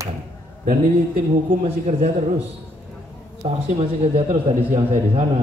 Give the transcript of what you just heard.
Dan ini tim hukum masih kerja terus. Saksi masih kerja terus. Tadi siang saya di sana.